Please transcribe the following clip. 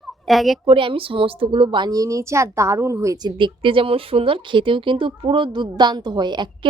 এক এক করে আমি সমস্তগুলো বানিয়ে নিয়েছি আর দারুণ হয়েছে। দেখতে যেমন সুন্দর, খেতেও কিন্তু পুরো দুর্দান্ত হয়।